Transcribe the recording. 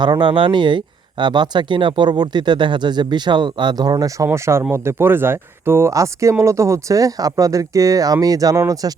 ধারণা না নিয়েই বাচ্চা কিনা পরবর্তীতে দেখা যায় যে বিশাল ধরনের সমস্যার মধ্যে পড়ে যায়। তো আজকে মূলত হচ্ছে আপনাদেরকে আমি জানানোর চেষ্টা।